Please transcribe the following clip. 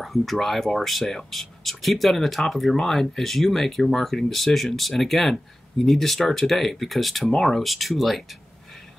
Who drive our sales. So keep that in the top of your mind as you make your marketing decisions. And again, you need to start today because tomorrow's too late.